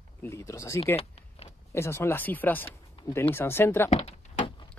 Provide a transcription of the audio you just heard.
Litros. Así que esas son las cifras de Nissan Sentra.